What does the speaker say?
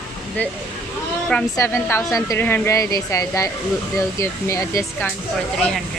From 7,300, they said that they'll give me a discount for 300.